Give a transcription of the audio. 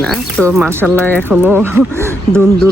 না। তো মাশাআল্লাহ এখনো।